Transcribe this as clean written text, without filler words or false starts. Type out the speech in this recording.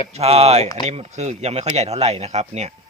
ใช่ อันนี้คือยังไม่ค่อยใหญ่เท่าไหร่นะครับ เนี่ย